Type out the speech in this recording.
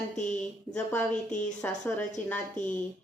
ती जपावी ती सासरची नाती.